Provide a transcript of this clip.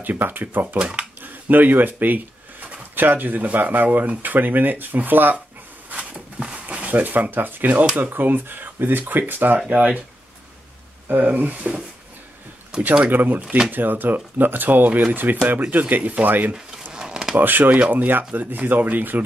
Your battery properly. No USB, charges in about an hour and 20 minutes from flat, so it's fantastic. And it also comes with this quick start guide, which hasn't got much detail at all, not at all really, to be fair, but it does get you flying. But I'll show you on the app that this is already included.